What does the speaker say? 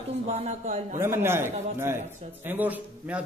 Ուրեմն նայեք, նայեք, այն որ մի հատ։